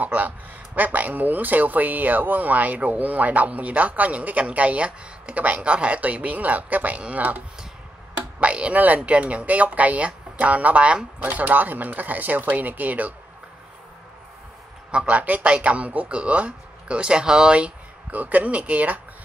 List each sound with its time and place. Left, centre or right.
0.0 s speech: right
11.2 s speech: right
14.9 s a man's voice: centre
15.1 s speech: right
18.1 s speech: right